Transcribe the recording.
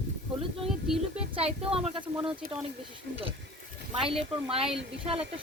হলুদ রঙের টিউলিপের চাইতেও আমার কাছে মনে হচ্ছে এটা অনেক বেশি সুন্দর। মাইলের পর মাইল বিশাল একটা।